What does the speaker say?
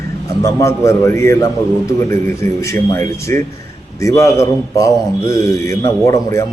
அந்த அம்மாவுக்கு வேறு வழியே இல்லாமல் அது ஒத்துக்க வேண்டிய விஷயம் ஆயிடுச்சு. திவாகரும் பாவம் வந்து என்ன ஓட முடியாமல்.